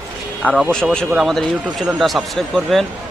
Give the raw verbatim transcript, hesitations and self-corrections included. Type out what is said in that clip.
আর অবশ্যই অবশ্যই করে আমাদের ইউটিউব চ্যানেলটা সাবস্ক্রাইব করবেন।